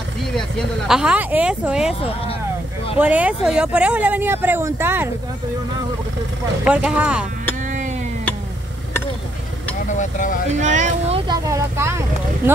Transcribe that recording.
Sí, ve haciendo la Ajá, eso, eso. Por eso, yo por eso le venía a preguntar. Porque ajá. No me voy a trabajar. Y no le gusta que lo cambie. No.